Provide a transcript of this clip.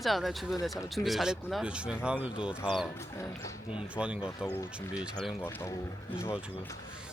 하지 않아요? 주변에 잘 준비 네, 잘했구나. 네, 주변 사람들도 다 몸 좋아진 것 같다고 준비 잘해온 것 같다고 해주셔가지고.